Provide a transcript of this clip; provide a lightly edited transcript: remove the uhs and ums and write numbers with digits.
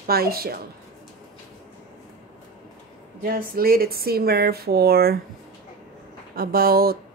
Paichil. Just let it simmer for about